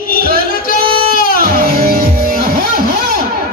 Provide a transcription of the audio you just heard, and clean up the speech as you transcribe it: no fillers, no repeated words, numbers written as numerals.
ಕನಕ.